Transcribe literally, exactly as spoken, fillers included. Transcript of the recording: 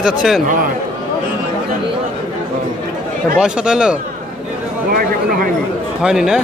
যাচ্ছেন? বয়স কত হলো? হয়নি না?